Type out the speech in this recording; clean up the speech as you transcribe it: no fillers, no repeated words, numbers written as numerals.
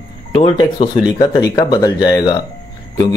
Toll tax वसूली का तरीका बदल जाएगा, क्योंकि।